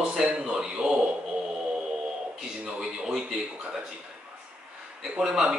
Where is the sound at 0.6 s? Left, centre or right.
Centre.